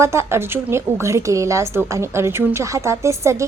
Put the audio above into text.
आता अर्जुनने उघड केलेला असतो आणि अर्जुनच्या हातात ते सगळे.